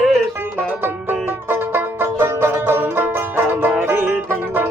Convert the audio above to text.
সোনা বন্দে, সোনা বন্দে আমারে।